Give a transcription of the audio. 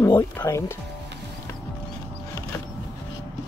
White paint.